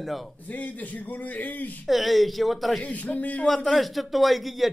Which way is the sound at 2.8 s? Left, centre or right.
Left.